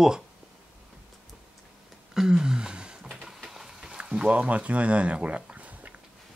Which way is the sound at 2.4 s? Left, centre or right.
Centre.